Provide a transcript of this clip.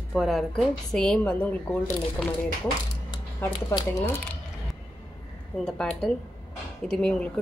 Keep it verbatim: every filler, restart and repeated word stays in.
சூப்பராக இருக்குது. சேம் வந்து உங்களுக்கு கோல்டில் இருக்க மாதிரி இருக்கும். அடுத்து பார்த்தீங்கன்னா இந்த பேட்டர்ன், இதுவுமே உங்களுக்கு.